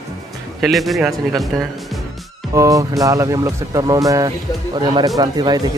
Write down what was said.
चलिए फिर यहाँ से निकलते हैं। तो फिलहाल अभी हम लोग सेक्टर 9 में हैं और ये हमारे क्रांति भाई देखिए।